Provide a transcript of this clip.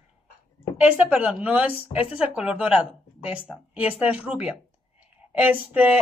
Esta, perdón, no es, este es el color dorado de esta, y esta es rubia. Este.